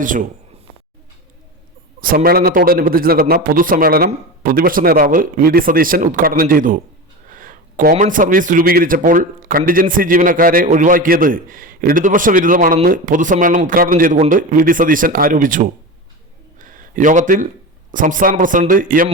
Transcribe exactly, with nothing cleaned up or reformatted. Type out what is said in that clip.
സംസാരിച്ചു. സമ്മേളനത്തോടനുബന്ധിച്ച് നടന്ന പൊതുസമ്മേളനം പ്രതിപക്ഷ നേതാവ് വി ഡി സതീശൻ ഉദ്ഘാടനം ചെയ്തു. കോമൺ സർവീസ് രൂപീകരിച്ചപ്പോൾ കണ്ടിജൻസി ജീവനക്കാരെ ഒഴിവാക്കിയത് ഇടതുപക്ഷ വിരുദ്ധമാണെന്ന് പൊതുസമ്മേളനം ഉദ്ഘാടനം ചെയ്തുകൊണ്ട് വി ഡി സതീശൻ ആരോപിച്ചു. യോഗത്തിൽ സംസ്ഥാന പ്രസിഡന്റ് എം.